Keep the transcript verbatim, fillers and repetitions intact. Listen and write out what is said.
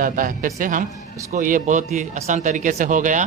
जाता है। फिर से हम इसको ये बहुत ही आसान तरीके से हो गया।